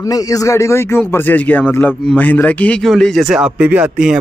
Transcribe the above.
आपने इस गाड़ी को ही क्यों परचेज किया, मतलब महिंद्रा की ही क्यों ली, जैसे आप पे भी आती हैं?